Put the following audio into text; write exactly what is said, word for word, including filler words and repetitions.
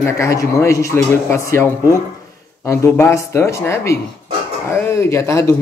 Na casa de mãe, a gente levou ele pra passear um pouco. Andou bastante, né, Big? Ai, já tava dormindo.